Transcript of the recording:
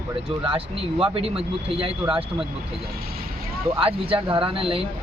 પડે. જો રાષ્ટ્રની યુવા પેઢી મજબૂત થઈ જાય તો રાષ્ટ્ર મજબૂત થઈ જાય. તો આ જ વિચારધારાને લઈને.